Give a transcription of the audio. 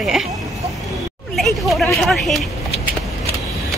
हैं, लेट हो रहा है।